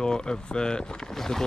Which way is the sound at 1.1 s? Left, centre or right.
Centre.